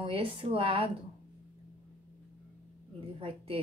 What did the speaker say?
Esse lado, ele vai ter.